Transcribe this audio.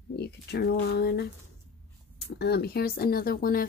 You could journal on. Here's another one of